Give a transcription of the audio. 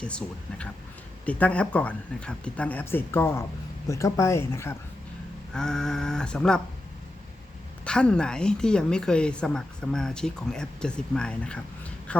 70 นะครับ ติดตั้งแอปก่อนนะครับ ติดตั้งแอปเสร็จก็เปิดเข้าไปนะครับ สำหรับ ท่านไหนที่ยังไม่เคยสมัครสมาชิกของแอป 70 ไมล์นะครับเข้า